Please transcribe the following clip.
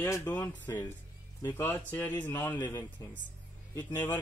Chair don't feel because chair is non-living things. It never.